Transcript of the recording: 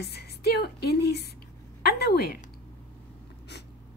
Still in his underwear.